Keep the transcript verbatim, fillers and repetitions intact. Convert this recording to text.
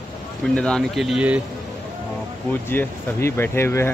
पिंडदान के लिए पूज्य सभी बैठे हुए हैं।